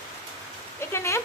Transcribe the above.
এখানে।